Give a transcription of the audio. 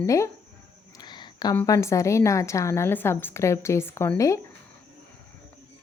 Compulsory నా channel subscribe చేసుకోండి.